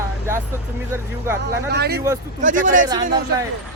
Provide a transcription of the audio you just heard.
जास्त तुम्ही जर जीव घातला ना, तर ती वस्तू कधी पण accident तुमच्याकडे राहणार नाही. होऊ शकते.